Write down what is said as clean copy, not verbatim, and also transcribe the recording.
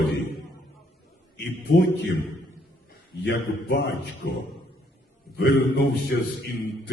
І потім, як батько вернувся з.